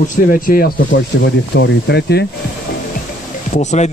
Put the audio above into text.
Почти вече е ясно кой ще бъде втори и трети. Последни.